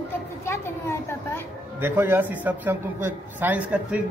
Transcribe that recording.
तो क्या करना है पापा? देखो यश, इस सबसे हम तुमको एक साइंस का ट्रिक।